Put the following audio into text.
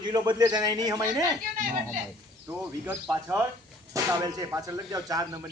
જિલ્લો બદલે છે ને અહીં નહીં હમાય ને? તો વિગત પાછળ બતાવેલ છે. પાછળ લખી જાઓ 4 નંબર.